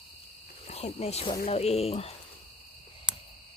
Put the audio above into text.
เห็ดในสวนเราเอง